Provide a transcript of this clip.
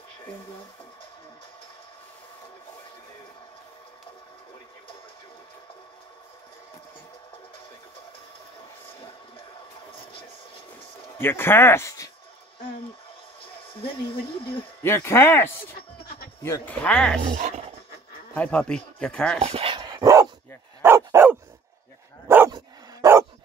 You're cursed. Libby, what are you doing? You're cursed. You're cursed. Hi, puppy. You're cursed. You're cursed. You're cursed.